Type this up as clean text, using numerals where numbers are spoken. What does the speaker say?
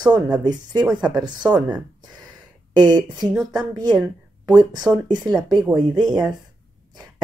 Deseo a esa persona, sino también es el apego a ideas,